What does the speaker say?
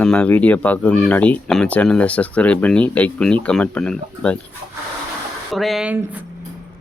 நம்ம வீடியோ பார்க்கறதுக்கு முன்னாடி நம்ம சேனலை சப்ஸ்கிரைப் பண்ணி, லைக் பண்ணி, கமெண்ட் பண்ணுங்கள். பாய். ஃப்ரெண்ட்ஸ்.